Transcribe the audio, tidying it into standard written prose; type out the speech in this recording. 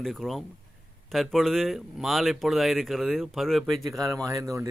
இருக்கிறோம். தற்பொழுது மாலை பொழுதாக இருக்கிறது. பருவ பேச்சு காலமாக இருந்து கொண்டு.